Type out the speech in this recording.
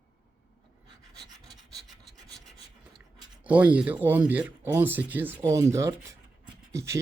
17, 11, 18, 14, 2.